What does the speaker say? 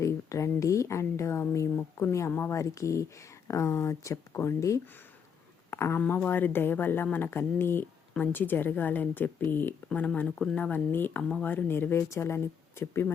రండి అండ్ మీ మొక్కుని అమ్మవారికి చెప్పుకోండి. ఆ అమ్మవారి దయ వల్ల మనకన్నీ మంచి జరగాలని చెప్పి, మనం అనుకున్నవన్నీ అమ్మవారు నెరవేర్చాలని చెప్పి.